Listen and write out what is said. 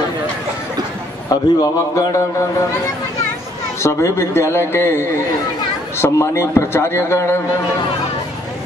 अभिभावकगण, सभी विद्यालय के सम्मानित प्राचार्यगण।